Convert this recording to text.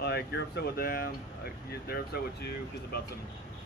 Like, you're upset with them, they're upset with you because about some.